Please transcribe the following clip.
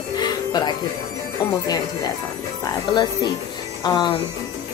But I could almost guarantee that's on this side. But let's see.